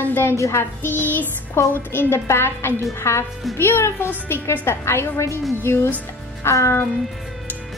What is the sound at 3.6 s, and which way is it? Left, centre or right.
A woman's voice, left.